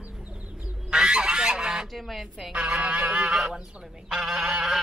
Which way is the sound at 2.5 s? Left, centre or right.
Right.